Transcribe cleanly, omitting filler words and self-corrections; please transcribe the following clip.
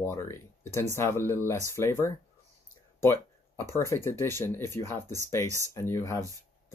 Watery. It tends to have a little less flavor, but a perfect addition if you have the space and you have